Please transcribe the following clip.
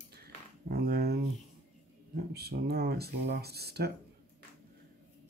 And then, yep, so now it's the last step.